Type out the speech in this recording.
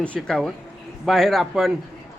शिकावं. बाहेर आपण.